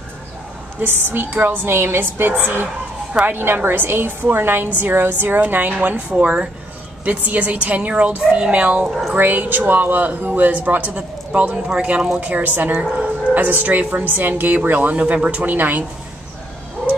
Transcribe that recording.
This sweet girl's name is Bitsy. Her ID number is A4900914. Bitsy is a 10-year-old female gray Chihuahua who was brought to the Baldwin Park Animal Care Center as a stray from San Gabriel on November 29th.